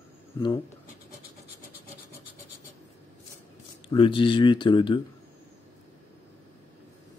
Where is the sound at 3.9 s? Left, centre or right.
Centre.